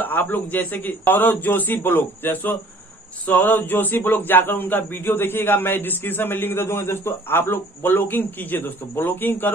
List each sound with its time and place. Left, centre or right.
0.0 s speech: left